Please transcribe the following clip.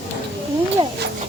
Iya.